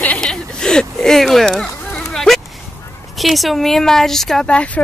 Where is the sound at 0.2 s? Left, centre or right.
Centre.